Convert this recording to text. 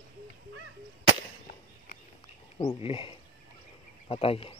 Huli. Patay.